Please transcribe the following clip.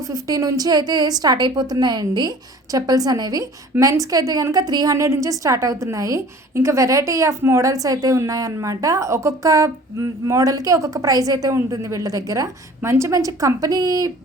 50 నుంచి అయితే స్టార్ట్ అయిపోతున్నాయండి చెప్పల్స్ అనేవి. మెన్స్కి అయితే కనుక 300 నుంచి స్టార్ట్ అవుతున్నాయి. ఇంకా variety of models అయితే ఉన్నాయన్నమాట. ఒక్కొక్క మోడల్కి ఒక్కొక్క ప్రైస్ అయితే ఉంటుంది వీళ్ళ దగ్గర. మంచి మంచి కంపెనీ.